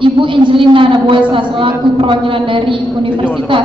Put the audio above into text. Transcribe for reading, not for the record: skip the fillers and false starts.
Ibu Angelina Nabuasa selaku perwakilan dari Universitas.